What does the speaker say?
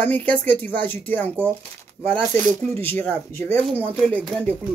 Qu'est-ce que tu vas ajouter encore? Voilà, c'est le clou de girofle. Je vais vous montrer le grain de clou.